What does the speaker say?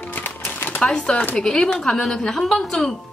맛있어요. 되게 일본 가면은 그냥 한 번쯤.